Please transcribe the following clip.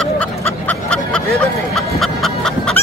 లేదండి.